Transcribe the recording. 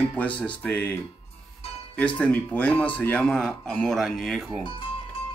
Pues este mi poema se llama Amor Añejo.